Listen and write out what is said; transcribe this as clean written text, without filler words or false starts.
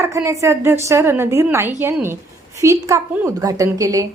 कारखान्याचे अध्यक्ष रणधीर नाईक यांनी फीत कापून उद्घाटन केले.